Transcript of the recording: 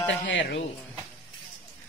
Terharu.